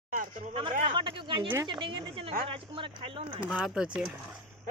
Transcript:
আমার খাবারটা কেউ গাঁজিয়ে দিচ্ছে, ডেঙে দিচ্ছে না, রাজকুমার খাইলো না। ভাত হচ্ছে।